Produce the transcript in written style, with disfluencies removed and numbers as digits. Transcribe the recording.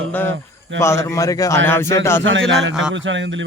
ഫാദർമാരൊക്കെ അനാവശ്യമായിട്ട് അതെന്ന് വെച്ചാൽ കുറിച്ചാണെങ്കിൽ.